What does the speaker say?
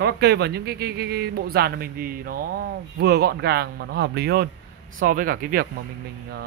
Các bác kê vào những cái bộ dàn của mình thì nó vừa gọn gàng mà nó hợp lý hơn so với cả cái việc mà mình.